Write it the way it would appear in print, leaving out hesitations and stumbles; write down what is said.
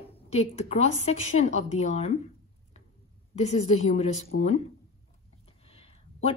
Take the cross section of the arm. This is the humerus bone. What